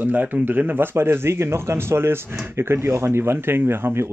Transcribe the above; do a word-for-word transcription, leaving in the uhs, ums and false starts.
Anleitung drin. Was bei der Säge noch ganz toll ist, ihr könnt die auch an die Wand hängen. Wir haben hier